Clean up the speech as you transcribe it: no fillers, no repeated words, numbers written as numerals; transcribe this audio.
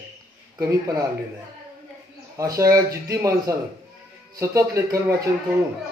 कमीपणा आणलेला आहे. अशा या जिद्दी माणसानं सतत लेखन वाचन करून.